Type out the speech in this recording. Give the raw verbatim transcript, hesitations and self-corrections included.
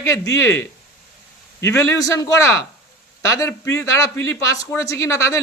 দিয়ে ইভ্যালুয়েশন করা, তাদের তারা পিলি পাস করেছে কি না, তাদের।